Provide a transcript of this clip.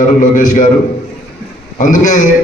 లోకేష్ గారు. అందుకే.